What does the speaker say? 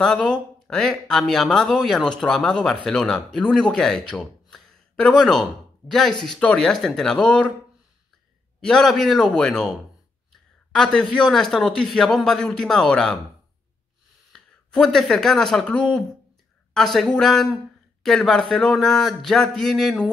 A mi amado y a nuestro amado Barcelona. Y lo único que ha hecho. Pero bueno, ya es historia este entrenador. Y ahora viene lo bueno. Atención a esta noticia bomba de última hora. Fuentes cercanas al club aseguran que el Barcelona ya tiene